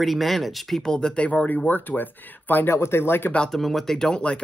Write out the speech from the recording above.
Managed, people that they've already worked with, find out what they like about them and what they don't like.